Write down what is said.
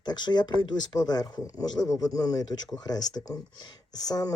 Так що я пройдусь поверху, можливо, в одну ниточку хрестиком. Саме.